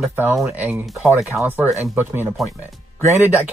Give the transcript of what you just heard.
The phone and called a counselor and booked me an appointment. Granted, that